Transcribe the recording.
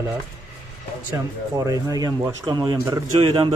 Hech ham qoraymagan, boshqa bo'lmagan, bir joyidan.